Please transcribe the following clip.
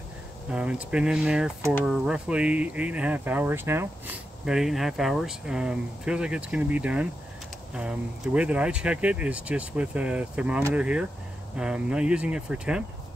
It's been in there for roughly 8.5 hours now. About 8.5 hours. Feels like it's going to be done. The way that I check it is just with a thermometer here. I'm not using it for temp.